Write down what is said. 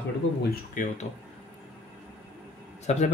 को भूल चुके हो। तो सबसे